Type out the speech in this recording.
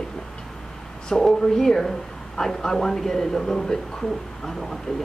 Pigment. So over here, I want to get it a little bit cool. I don't want the